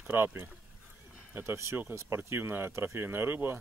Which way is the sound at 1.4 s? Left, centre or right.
Right.